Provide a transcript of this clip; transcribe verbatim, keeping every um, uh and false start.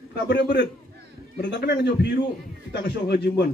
Tak berat-berat. Berdak nang jo biru kita kasih ke jimuan.